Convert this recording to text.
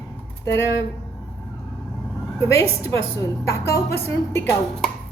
तर वेस्टपासून, टाकाऊपासून टिकाऊ.